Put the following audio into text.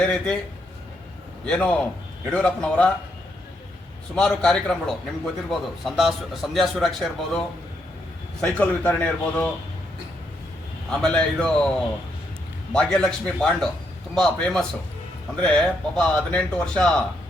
ಅದೇ ರೀತಿ ಏನು ಯಡಿಯೂರಪ್ಪನವರ ಸುಮಾರು ಕಾರ್ಯಕ್ರಮಗಳು ನಿಮ್ಗೆ ಗೊತ್ತಿರ್ಬೋದು. ಸಂಧ್ಯಾ ಸುರಕ್ಷೆ ಇರ್ಬೋದು, ಸೈಕಲ್ ವಿತರಣೆ ಇರ್ಬೋದು, ಆಮೇಲೆ ಇದು ಭಾಗ್ಯಲಕ್ಷ್ಮಿ ಬಾಂಡು ತುಂಬ ಫೇಮಸ್ಸು. ಅಂದರೆ ಪಾಪ 18 ವರ್ಷ.